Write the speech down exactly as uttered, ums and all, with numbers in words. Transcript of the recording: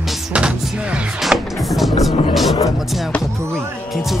What's wrong with snails? From a town called Paris. Came to